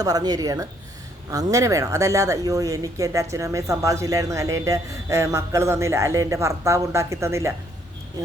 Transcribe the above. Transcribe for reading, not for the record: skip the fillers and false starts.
പറഞ്ഞു തരികയാണ്. അങ്ങനെ വേണം. അതല്ലാതെ അയ്യോ എനിക്ക് എന്റെ അച്ഛനും അമ്മയും സമ്പാദിച്ചില്ലായിരുന്നു, അല്ലെ എന്റെ മക്കൾ തന്നില്ല, അല്ലെ എന്റെ ഭർത്താവ് ഉണ്ടാക്കി തന്നില്ല.